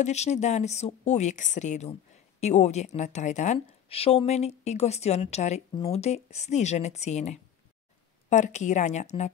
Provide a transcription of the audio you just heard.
Porodični dani su uvijek srijedom i ovdje na taj dan showmeni i gostioničari nude snižene cijene parkiranja na.